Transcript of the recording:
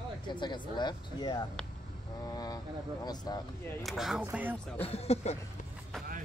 10 seconds left? Yeah. I'm gonna stop. Yeah, you can.